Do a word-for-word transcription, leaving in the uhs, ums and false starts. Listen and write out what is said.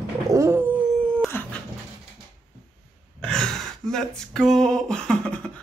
Ooh. Let's go.